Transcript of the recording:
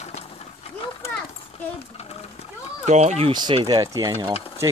You best skateboard. Don't you say that, Daniel.